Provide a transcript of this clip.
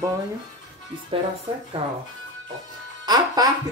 Banho, espera secar, ó. A parte